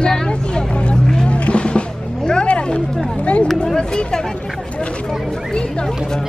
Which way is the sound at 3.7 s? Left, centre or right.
Left.